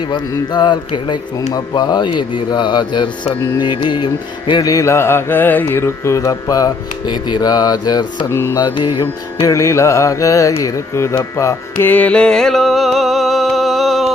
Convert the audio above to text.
வந்தால் கிடைக்கும் அப்பா. எதிராஜர் சந்நிதியும் எழிலாக இருக்குதப்பா. எதிராஜர் சன்னதியும் எழிலாக இருக்குதப்பா. ஏலேலோ.